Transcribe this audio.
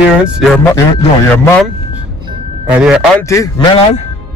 Parents, your mom and your auntie, Melan.